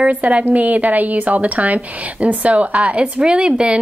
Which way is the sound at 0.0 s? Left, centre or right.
Right.